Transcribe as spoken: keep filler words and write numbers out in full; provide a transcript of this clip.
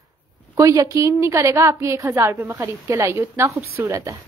कोई यकीन नहीं करेगा आप ये एक हजार रुपये में खरीद के लाई हो, इतना खूबसूरत है।